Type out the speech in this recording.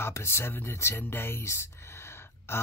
Is 7 to 10 days.